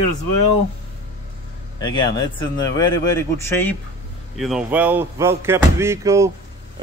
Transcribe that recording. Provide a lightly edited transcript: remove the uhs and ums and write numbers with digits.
As well. Again, it's in a very, very good shape. You know, well kept vehicle.